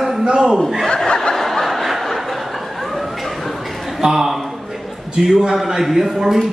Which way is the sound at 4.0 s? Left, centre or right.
Centre.